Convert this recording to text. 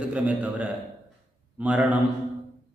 எடுக்கிறோமே தவிர மரணம்,